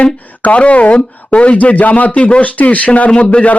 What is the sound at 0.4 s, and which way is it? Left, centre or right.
Speech, left.